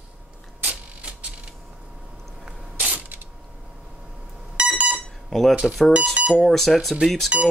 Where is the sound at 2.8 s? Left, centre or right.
Right.